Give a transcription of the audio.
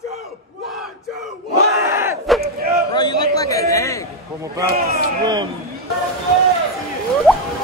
2, 1, 2, 1. Bro, you look like an egg. I'm about to swim.